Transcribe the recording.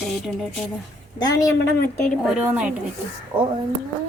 ആയിട്ടുണ്ട് കേട്ടോ അത്. ഇതാണ് നമ്മുടെ മറ്റൊരു ഓരോന്നായിട്ട് വെക്കും. ഒന്ന്.